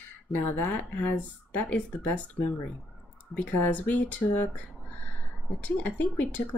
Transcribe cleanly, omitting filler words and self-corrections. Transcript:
Now that is the best memory because we took, I think we took